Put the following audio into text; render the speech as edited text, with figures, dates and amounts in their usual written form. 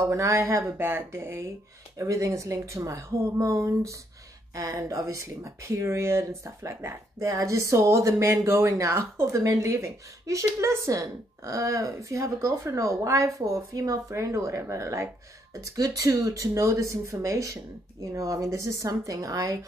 When I have a bad day, everything is linked to my hormones and obviously my period and stuff like that. There, I just saw all the men going now, all the men leaving. You should listen. If you have a girlfriend or a wife or a female friend or whatever, like, it's good to know this information. You know, I mean, this is something I